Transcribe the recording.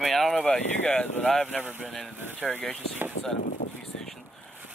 I mean, I don't know about you guys, but I've never been in an interrogation scene inside of a police station.